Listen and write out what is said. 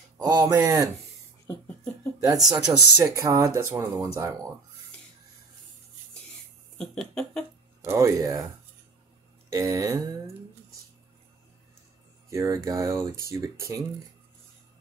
Oh, man. That's such a sick card. That's one of the ones I want. Oh, yeah. And Guile, the Cubic King.